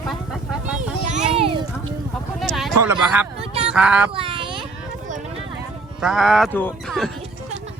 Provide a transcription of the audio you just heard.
ขอบคุณหลาย ครบแล้วบ่ครับ ครับ สาธุ